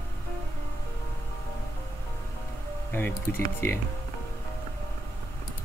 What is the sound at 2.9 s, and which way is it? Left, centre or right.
Speech, left.